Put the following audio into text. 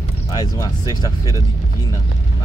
Mais uma sexta-feira de quina.